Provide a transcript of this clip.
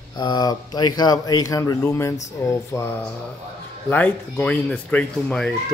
I have 800 lumens of light going straight to my